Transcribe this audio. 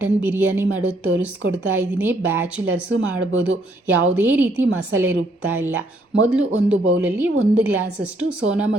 Mutton biryani ಮಾಡೋದು ತೋರಿಸ್ಕೊಡ್ತಾ ಇದ್ದೀನಿ. ಬ್ಯಾಚುಲರ್ಸು ಮಾಡ್ಬೋದು, ಯಾವುದೇ ರೀತಿ ಮಸಾಲೆ ರುಬ್ತಾ ಇಲ್ಲ. ಮೊದಲು ಒಂದು ಬೌಲಲ್ಲಿ ಒಂದು ಗ್ಲಾಸಷ್ಟು ಸೋನಾ.